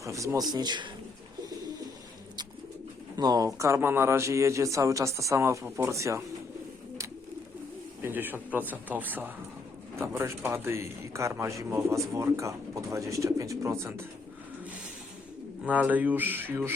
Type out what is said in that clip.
Wzmocnić. No, karma na razie jedzie cały czas ta sama proporcja. 50% owsa, tam reszpady i karma zimowa z worka po 25%. No ale już.